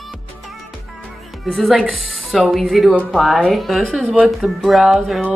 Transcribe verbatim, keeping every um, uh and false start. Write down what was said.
This is like so easy to apply. This is what the brows are